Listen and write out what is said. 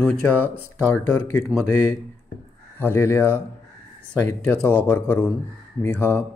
उनोच्या starter किटमध्ये आलेल्या साहित्याचा वापर करून मी हा.